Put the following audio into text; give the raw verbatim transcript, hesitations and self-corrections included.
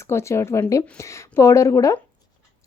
తీసుకొచ్చేటువంటి పౌడర్ కూడా.